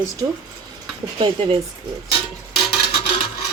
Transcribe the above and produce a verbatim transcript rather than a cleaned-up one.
Next ఉప్పు అయితే వేసుకోవచ్చు.